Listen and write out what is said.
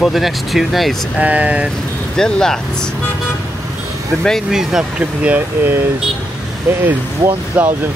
For the next 2 nights. And Dalat, the main reason I've come here is it is 1,000.